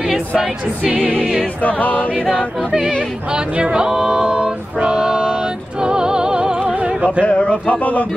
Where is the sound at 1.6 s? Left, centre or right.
Left.